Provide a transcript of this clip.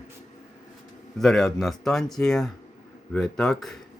Зарядна станція VTAC.